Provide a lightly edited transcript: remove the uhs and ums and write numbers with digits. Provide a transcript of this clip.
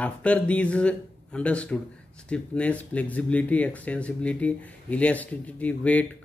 After these understood, stiffness, flexibility, extensibility, elasticity, weight,